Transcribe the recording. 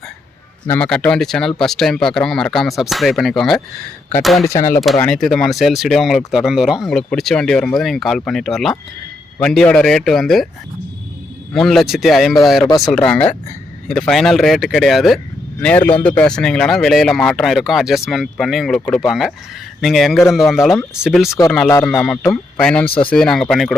நம்ம Kattavandi channel first time பார்க்குறவங்க மறக்காமல் சப்ஸ்கிரைப் பண்ணிக்கோங்க. கட்டவண்டி சேனலில் போகிற அனைத்து விதமான சேல்ஸ் வீடியோ உங்களுக்கு தொடர்ந்து வரும். உங்களுக்கு பிடிச்ச வண்டி வரும்போது நீங்கள் கால் பண்ணிட்டு வரலாம். வண்டியோட ரேட்டு வந்து 3,50,000 ரூபாய் சொல்கிறாங்க. இது ஃபைனல் ரேட்டு கிடையாது. நேரில் வந்து பேசுனீங்களன்னா விலையில் மாற்றம் இருக்கும். அட்ஜஸ்ட்மெண்ட் பண்ணி உங்களுக்கு கொடுப்பாங்க. நீங்கள் எங்கேருந்து வந்தாலும் சிபில் ஸ்கோர் நல்லா இருந்தால் மட்டும் ஃபைனான்ஸ் வசதி நாங்கள் பண்ணி கொடுப்போம்.